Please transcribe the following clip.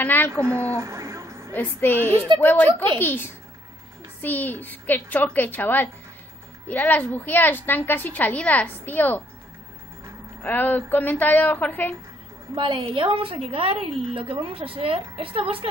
Canal como ¿Viste qué huevo y choque? Coquis. Sí, qué choque, chaval. Mira, las bujías están casi chalidas, tío. Comentario, Jorge. Vale, ya vamos a llegar y lo que vamos a hacer... Esta bosca.